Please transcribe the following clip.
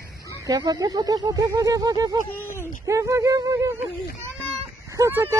Careful, careful, careful, careful, careful, careful. Careful, careful, careful. It's okay.